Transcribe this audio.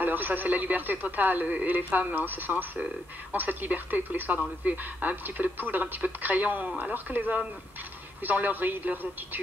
Alors ça, c'est la liberté totale, et les femmes, en ce sens, ont cette liberté tous les soirs d'enlever un petit peu de poudre, un petit peu de crayon, alors que les hommes, ils ont leurs rides, leurs attitudes.